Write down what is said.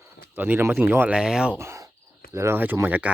ตอนนี้เรามาถึงยอดแล้ว แล้วเราให้ชมบรรยากาศ